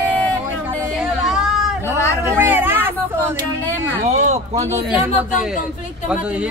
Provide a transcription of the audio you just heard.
Iniciamos con problemas. No, cuando iniciamos con conflictos. Cuando dijimos.